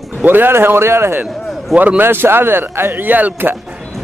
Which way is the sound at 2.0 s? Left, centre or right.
Right.